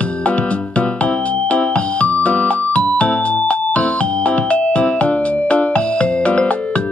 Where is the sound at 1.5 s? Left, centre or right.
Left.